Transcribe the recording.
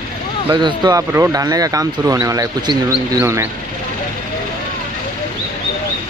बस दोस्तों आप रोड ढालने का काम शुरू होने वाला है कुछ ही दिनों में।